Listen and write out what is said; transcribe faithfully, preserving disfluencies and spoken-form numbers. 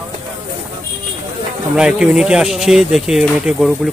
আমরা একটি ইউনিটে আসছি, দেখি ইউনিটে গরুগুলো।